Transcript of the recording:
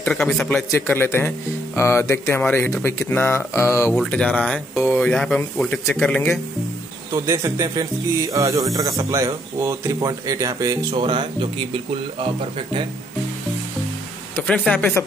Heater का भी supply check कर लेते हैं, देखते हैं हमारे हीटर पे कितना वोल्टेज आ रहा है। तो यहाँ पे हम वोल्टेज चेक कर लेंगे। तो देख सकते हैं फ्रेंड्स कि जो हीटर का सप्लाई है वो 3.8 यहाँ पे शो हो रहा है, जो कि बिल्कुल परफेक्ट है। तो फ्रेंड्स यहाँ पे सब।